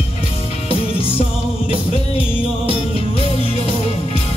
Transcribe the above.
To the song they play on the radio.